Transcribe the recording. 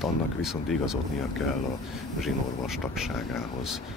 Annak viszont igazodnia kell a zsinór vastagságához.